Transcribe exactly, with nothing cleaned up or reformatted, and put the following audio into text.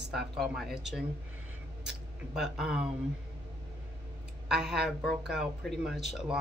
Stopped all my itching. But um, I have broke out pretty much along.